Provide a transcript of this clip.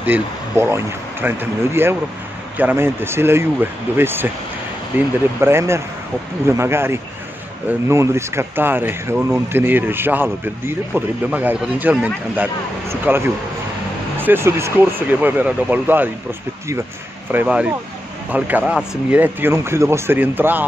Del Bologna, 30 milioni di euro. Chiaramente se la Juve dovesse vendere Bremer, oppure magari non riscattare o non tenere Giallo, per dire, potrebbe magari potenzialmente andare su Calafiori. Stesso discorso che poi verranno valutati in prospettiva fra i vari Alcaraz, Miretti, che non credo possa rientrare.